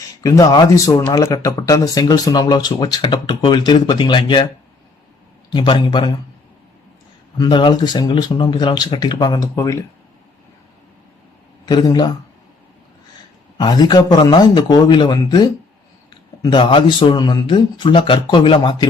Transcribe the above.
இது வந்து ஆதி சோழனால கட்டப்பட்ட அந்த செங்கல் சுண்ணாம்புல வச்சு கட்டப்பட்ட கோவில் தெரியுது பாத்தீங்களா? இங்க பாருங்க, பாருங்க, அந்த காலத்து செங்கல் சுண்ணாம்பு இதெல்லாம் வச்சு கட்டியிருப்பாங்க அந்த கோவில், தெரியுதுங்களா? அதுக்கப்புறம் தான் இந்த கோவிலை வந்து இந்த ஆதி சோழன் வந்து ஃபுல்லா கற்கோவிலா மாத்தி.